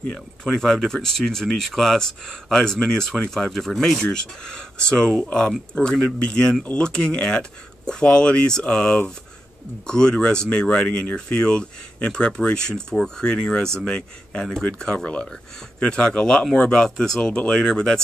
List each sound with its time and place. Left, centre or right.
0.0 s speech: centre